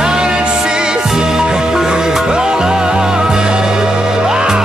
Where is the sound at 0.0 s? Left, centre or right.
Centre.